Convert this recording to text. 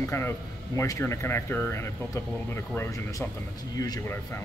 Kind of moisture in a connector and it built up a little bit of corrosion or something. That's usually what I found.